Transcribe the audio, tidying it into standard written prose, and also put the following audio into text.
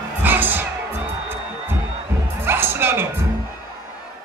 Ash! Ash lalo.